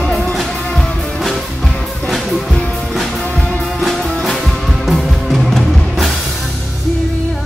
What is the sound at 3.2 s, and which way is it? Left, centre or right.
Music, centre.